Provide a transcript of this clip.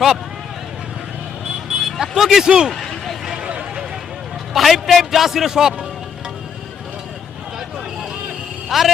সব এত কিছু, পাইপ টাইপ যা ছিল সব। আরে।